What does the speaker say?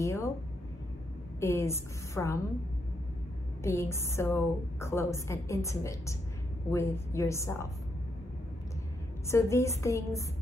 Heal is from being so close and intimate with yourself. So these things